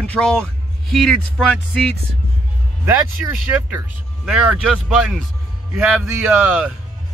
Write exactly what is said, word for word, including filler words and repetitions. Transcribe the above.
Control, heated front seats. That's your shifters. They are just buttons. You have the uh,